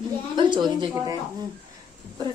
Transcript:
ഒരു ചോദ്യം ചോദിക്കട്ടെ? ഒരു